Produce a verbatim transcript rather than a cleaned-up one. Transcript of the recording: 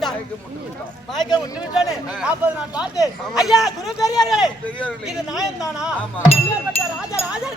மயக்கம் விட்டு விட்டானே. அப்போது நான் பார்த்தேன், ஐயா குரு பெரியார்களே, இது நியாயம்தானா? ராஜா ராஜா.